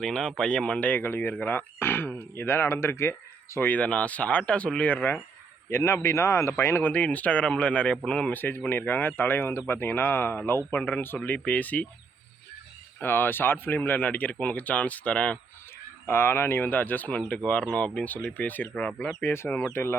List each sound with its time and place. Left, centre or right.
0.0 s speech: centre; by 3.6 s left
3.6 s speech: left
5.7 s speech: left
6.5 s speech: left
6.8 s speech: left
8.3 s speech: left
13.0 s speech: left
16.0 s speech: left
18.8 s speech: centre
19.2 s speech: left